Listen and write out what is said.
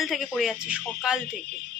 থেকে করে যাচ্ছি, সকাল থেকে।